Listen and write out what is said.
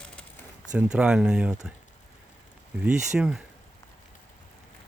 Центральної от 8.